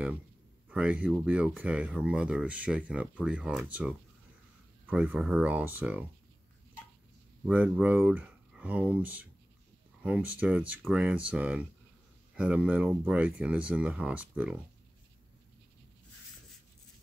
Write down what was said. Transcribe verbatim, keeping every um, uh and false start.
Pray he will be okay. Her mother is shaken up pretty hard, so pray for her also. Red Road Homes Homestead's grandson had a mental break and is in the hospital.